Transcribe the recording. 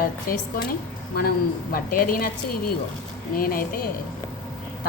చేసుకొని మనం వట్టిగా తినచ్చు. ఇవిగో నేనైతే.